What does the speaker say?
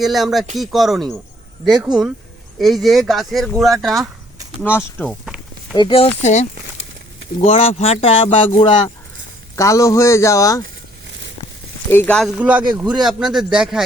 গেলে আমরা কি করণীয়? দেখুন, এই যে গাছের গোড়াটা নষ্ট, এটা হচ্ছে গোড়া ফাটা বা গোড়া কালো হয়ে যাওয়া। এই গাছগুলো আগে ঘুরে আপনাদের দেখাই।